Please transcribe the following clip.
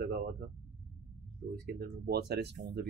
लगा हुआ था, तो इसके अंदर बहुत सारे स्टोन्स अभी।